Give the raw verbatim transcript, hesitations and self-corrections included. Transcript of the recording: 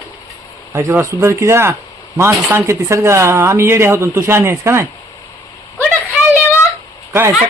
अरे जरा सुधार की जरा. माणसं सांगते ती सगळं आम्ही येडे आहोत आणि तू शहाणी आहेस का नाही? कुठं खाल्ले वा? काय?